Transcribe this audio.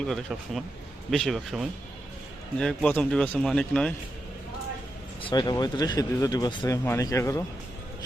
করে সবসময়, বেশিরভাগ সময়। যাই হোক, প্রথমটি বাসে মানিক 9, 6:35, দ্বিতীয়টি বাসে মানিক 11।